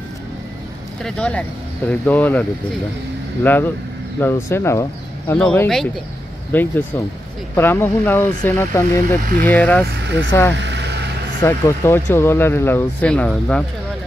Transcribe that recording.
$3. $3, ¿verdad? Sí. La docena, ¿va? Ah, no, 20. 20. 20 son. Sí. Compramos una docena también de tijeras. Esa costó $8 la docena, ¿verdad? $8.